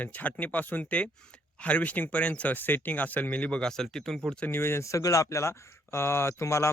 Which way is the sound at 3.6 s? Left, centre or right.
Centre.